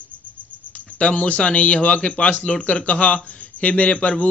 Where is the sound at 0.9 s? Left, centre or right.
Left.